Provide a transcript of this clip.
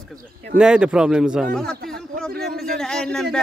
Nə idi probleminiz hanım? Valla bizim problemimiz elə əyinlə.